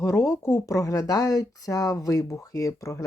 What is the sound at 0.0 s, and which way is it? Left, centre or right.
Speech, left.